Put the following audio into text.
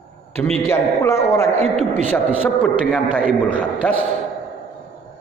Demikian pula orang itu bisa disebut dengan daimul hadas.